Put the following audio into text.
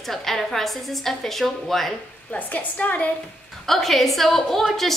TikTok Enterprises' official one. Let's get started. Okay, so we're all just